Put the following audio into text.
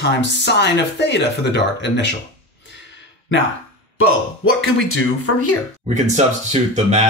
Times sine of theta for the dart initial. Now, Bo, what can we do from here? We can substitute the